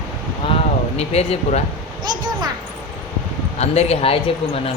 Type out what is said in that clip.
Wow, నీ పేరు చెప్పురా. అందరికీ హాయ్ చెప్పు మన.